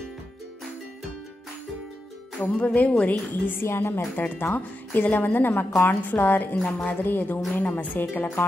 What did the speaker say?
ரொம்பவே ஒரு ஈஸியான மெத்தட் தான். இதில் வந்து நம்ம கார்ன்ஃப்ளவர் இந்த மாதிரி எதுவுமே நம்ம சேர்க்கலை.